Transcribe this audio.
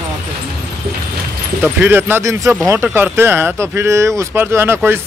तो फिर इतना दिन से वोट करते हैं तो फिर उस पर जो है ना कोई।